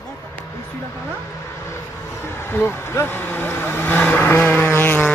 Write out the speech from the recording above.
D'accord. Et celui-là par là? Là.